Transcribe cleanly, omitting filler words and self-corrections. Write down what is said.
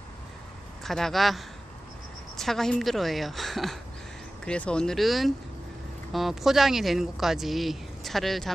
가다가 차가 힘들어해요. 그래서 오늘은 포장이 되는 곳까지 차를